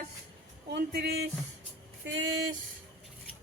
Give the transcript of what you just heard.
29, 30।